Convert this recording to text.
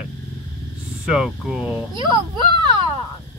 So cool. You are wrong.